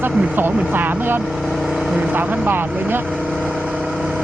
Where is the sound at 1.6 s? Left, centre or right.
Centre.